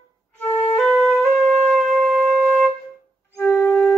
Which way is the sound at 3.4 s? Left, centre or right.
Left.